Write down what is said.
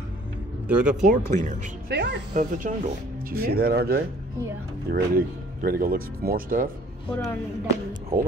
They're the floor cleaners. They are. Of the jungle. Did you see that, RJ? Yeah. You ready? Ready to go look for more stuff? Hold on, Daddy. Hold